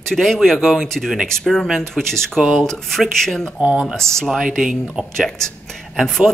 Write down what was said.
Today we are going to do an experiment which is called friction on a sliding object. And for